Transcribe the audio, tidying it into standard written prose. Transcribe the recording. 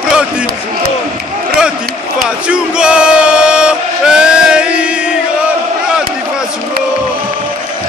Proti, Proti, facci un gol! Ehi, Igor, Proti, facci un gol!